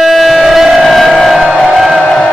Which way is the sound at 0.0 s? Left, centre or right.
Centre.